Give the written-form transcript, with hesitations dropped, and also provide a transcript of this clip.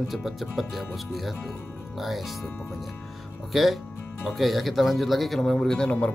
Cepet-cepet ya bosku ya. Tuh, nice tuh pokoknya. Oke ya, kita lanjut lagi ke nomor yang berikutnya, nomor